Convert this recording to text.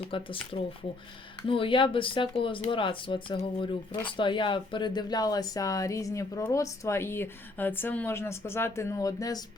Катастрофу. Ну, я без всякого злорадства це говорю. Просто я передивлялася різні пророцтва, і це, можна сказати, ну, одне з